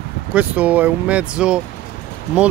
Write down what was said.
Questo è un mezzo molto